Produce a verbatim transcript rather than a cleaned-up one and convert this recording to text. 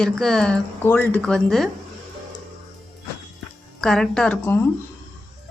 இருக்க கோல்டுக்கு வந்து கரெக்டாக இருக்கும்.